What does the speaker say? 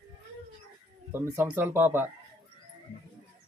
9 సంవత్సరాల పాప.